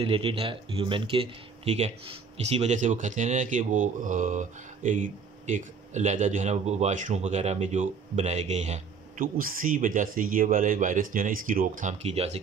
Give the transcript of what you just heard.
Related है human के, ठीक है। इसी वजह से वो कहते हैं ना कि वो एक अलहदा जो है ना वो वाशरूम वगैरह में जो बनाए गए हैं, तो उसी वजह से ये वाले वायरस जो है ना इसकी रोकथाम की जा सकती।